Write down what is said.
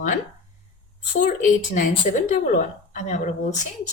1489711। আমি আবার বলছি,